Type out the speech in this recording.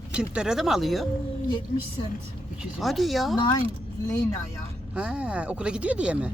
Kindlere de mi alıyor? 70 cent. Hadi ya. Nein, Lena ya. Ha, okula gidiyor diye mi?